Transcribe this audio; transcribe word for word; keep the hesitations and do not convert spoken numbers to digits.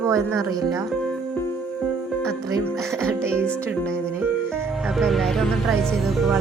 പോയെന്നറിയില്ല, അത്രയും ടേസ്റ്റ് ഉണ്ട് ഇതിന്. അപ്പോൾ എല്ലാവരും ഒന്ന് ട്രൈ ചെയ്ത് നോക്കുക.